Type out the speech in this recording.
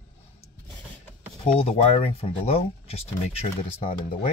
Pull the wiring from below just to make sure that it's not in the way.